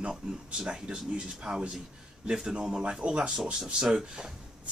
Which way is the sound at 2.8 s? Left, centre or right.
Right.